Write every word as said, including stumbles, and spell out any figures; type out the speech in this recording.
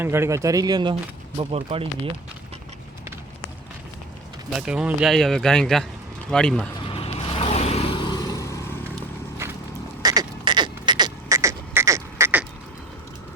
ઘડીક વાર ચરી લ્યો ને તો બપોર પડી ગયો. બાકી હું જાય હવે ગાય ગા વાડીમાં.